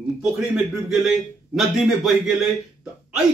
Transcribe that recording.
पोखरिमे डूबि गेलै, नदीमे बहि गेलै। तऽ एहि।